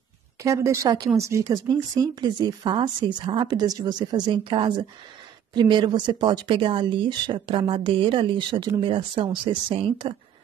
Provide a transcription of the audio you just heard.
Quero deixar aqui umas dicas bem simples e fáceis, rápidas de você fazer em casa. Primeiro, você pode pegar a lixa para madeira, a lixa de numeração 60.